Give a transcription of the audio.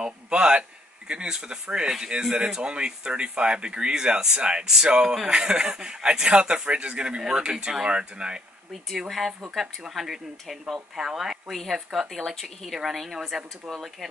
But the good news for the fridge is that it's only 35 degrees outside, so I doubt the fridge is going to be working too hard tonight. We do have hookup to 110 volt power. We have got the electric heater running. I was able to boil the kettle.